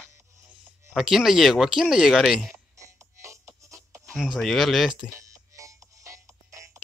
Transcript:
¿A quién le llego? ¿A quién le llegaré? Vamos a llegarle a este.